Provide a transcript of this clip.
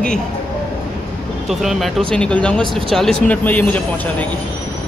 तो फिर मैं मेट्रो से ही निकल जाऊंगा, सिर्फ 40 मिनट में ये मुझे पहुंचा देगी।